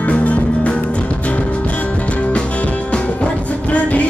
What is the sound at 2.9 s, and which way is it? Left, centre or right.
Music, left.